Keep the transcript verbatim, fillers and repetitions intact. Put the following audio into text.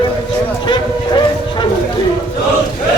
চলছে, চলবে।